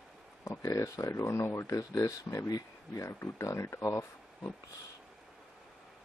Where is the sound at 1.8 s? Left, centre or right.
Left.